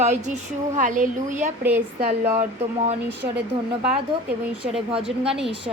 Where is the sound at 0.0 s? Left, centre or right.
Right.